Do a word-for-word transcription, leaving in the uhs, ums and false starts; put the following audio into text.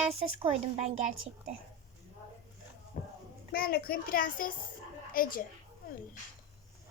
Prenses koydum ben gerçekte. Ben de koyayım Prenses Ece. Öyle.